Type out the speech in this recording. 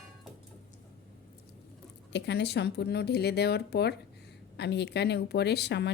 এখানে সম্পূর্ণ ঢেলে দেওয়ার পর আমি এখানে উপরে সামান্য।